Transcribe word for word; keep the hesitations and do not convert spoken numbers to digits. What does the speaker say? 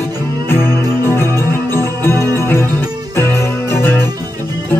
(no speech)